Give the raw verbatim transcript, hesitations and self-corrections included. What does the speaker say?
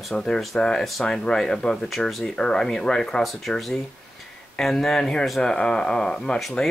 So there's that. It's signed right above the jersey, or I mean right across the jersey. And then here's a, a, a much later.